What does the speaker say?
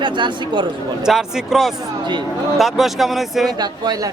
Jersey cross বলে। Jersey cross. জি। দাঁত বয়স কেমন হয়েছে? দাঁত পয়লা।